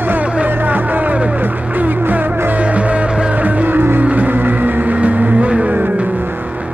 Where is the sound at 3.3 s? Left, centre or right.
Right.